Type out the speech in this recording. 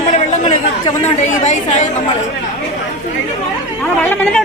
നമ്മളെ വെള്ളങ്ങൾ ചുമന്നോണ്ട് ഈ വയസ്സായ നമ്മൾ. വെള്ളം.